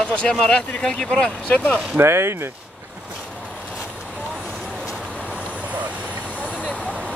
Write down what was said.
Svo sé maður eftir í kannski bara seinna. Nei, nei.